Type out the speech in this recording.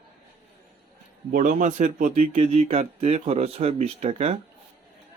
বড় মাছের প্রতি কেজি কাটতে খরচ হয় 20 টাকা।